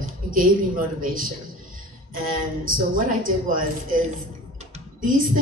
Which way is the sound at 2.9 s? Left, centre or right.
Right.